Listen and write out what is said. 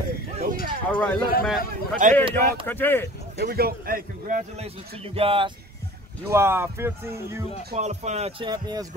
All right, look, man. Cut your head, y'all. Cut your head. Here we go. Hey, congratulations to you guys. You are 15U qualifying champions.